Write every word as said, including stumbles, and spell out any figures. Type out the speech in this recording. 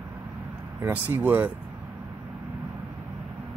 And I see what